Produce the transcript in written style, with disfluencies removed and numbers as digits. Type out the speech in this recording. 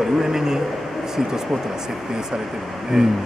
上目にスイートスポットが設定されてるので、